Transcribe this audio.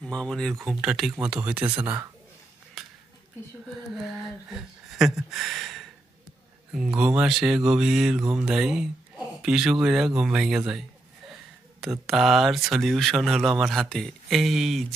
মামনির ঘুমটা ঠিক মতো হইতেছে না, ঘুম আসে, গভীর ঘুম দেয়, পিছু কইরা ঘুম ভেঙে যায়। তো তার সলিউশন হলো আমার হাতে এই।